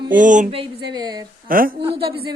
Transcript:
Un. Bey bize ver. He? Unu da bize.